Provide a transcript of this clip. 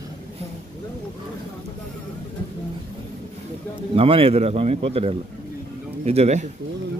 ನಮ್ಮನೆ ಎದುರ ಸ್ವಾಮಿ ಪೋತಾರೆ ಎಲ್ಲ ಇದ್ದದೆ.